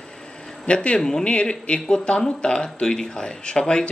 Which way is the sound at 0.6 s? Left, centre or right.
Left.